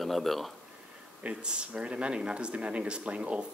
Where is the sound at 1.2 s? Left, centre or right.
Right.